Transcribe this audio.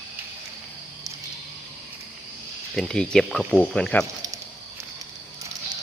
เป็นที่เก็บข้าวปลูกเพิ่นครับ